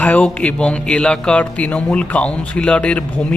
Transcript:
বিধায়ক এবং এলাকার তৃণমূল কাউন্সিলরের ভূমিকা।